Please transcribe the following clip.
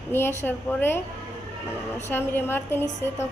নিয়ে আসার পরে মানে আমার স্বামীরে মারতে নিচ্ছে। তখন।